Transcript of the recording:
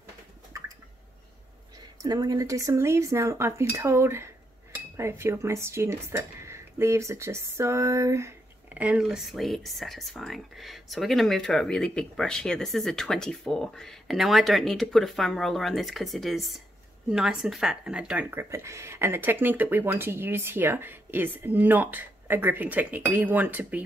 And then we're going to do some leaves. Now, I've been told by a few of my students that leaves are just so endlessly satisfying. So we're going to move to our really big brush here. This is a 24. And now I don't need to put a foam roller on this because it is nice and fat and I don't grip it. And the technique that we want to use here is not a gripping technique. We want to be